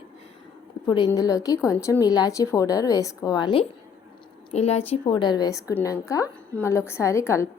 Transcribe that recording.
ఇప్పుడు ఇందులోకి కొంచెం ఇలాచీ పౌడర్ వేసుకోవాలి. ఇలాచీ పౌడర్ వేసుకున్నాక మళ్ళొకసారి.